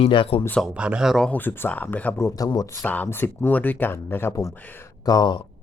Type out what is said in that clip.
มีนาคม 2563 นะครับรวมทั้งหมด 30 งวดด้วยกันนะครับผม ก็